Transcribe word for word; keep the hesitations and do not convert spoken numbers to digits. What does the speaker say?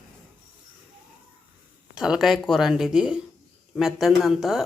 తలకాయ కూర అండి ఇది. మెత్తందంతా.